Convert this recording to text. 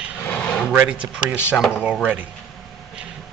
I'm ready to pre-assemble already.